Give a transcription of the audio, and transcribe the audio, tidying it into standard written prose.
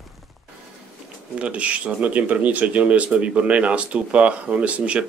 Když zhodnotím první třetinu, měli jsme výborný nástup a myslím, že